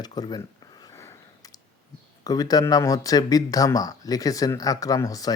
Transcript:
করবেন। কবিতার নাম হচ্ছে বৃদ্ধা মা, লিখেছেন আকরাম হোসাইন।